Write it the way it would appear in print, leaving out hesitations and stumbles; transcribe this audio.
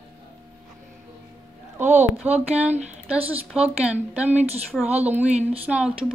Oh, pumpkin. That's just pumpkin. That means it's for Halloween. It's not October.